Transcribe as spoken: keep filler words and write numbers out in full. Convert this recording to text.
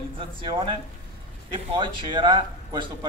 Realizzazione. E poi c'era questo.